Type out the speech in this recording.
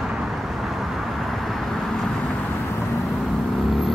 (no speech)